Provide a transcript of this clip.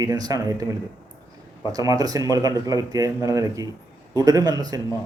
എക്സ്പീരിയൻസാണ് ഏറ്റവും വലുത്. അപ്പോൾ അത്രമാത്രം സിനിമകൾ കണ്ടിട്ടുള്ള വ്യക്തിയായി എന്നുള്ള നിലയ്ക്ക് തുടരുമെന്ന സിനിമ.